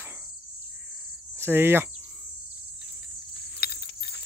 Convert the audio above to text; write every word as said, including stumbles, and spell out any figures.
See ya.